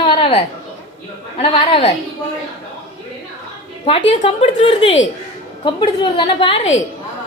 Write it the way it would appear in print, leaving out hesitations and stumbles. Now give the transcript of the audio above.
வராவ அண்ணா வராவ. பாட்டியை கம்பு எடுத்துட்டு வருது, கம்பு எடுத்துட்டு வருது. அண்ணா பாரு.